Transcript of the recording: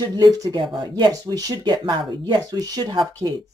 Should live together. Yes, we should get married. Yes, we should have kids.